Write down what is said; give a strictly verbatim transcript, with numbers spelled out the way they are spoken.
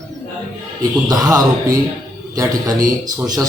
एकूण दहा आरोपी त्या ठिकाणी संशयास्पद.